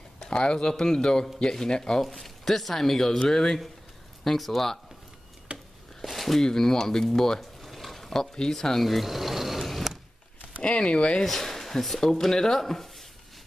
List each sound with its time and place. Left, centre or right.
0.3 s speech: left
2.0 s speech: centre
5.5 s a sound: right
5.9 s a sound: centre
6.4 s speech: centre
7.3 s a sound: centre
8.4 s speech: centre
8.8 s mechanisms: centre
10.6 s speech: left
11.2 s speech: centre